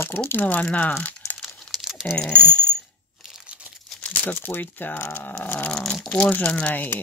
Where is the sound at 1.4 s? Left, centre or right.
Centre.